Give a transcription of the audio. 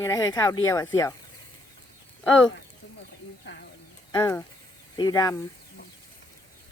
อะไรเฮ้ยข้าวเดียวอ่ะเสี่ยว เออ สมมติซีอิ๊วขาวอันนี้ เออ สีดำ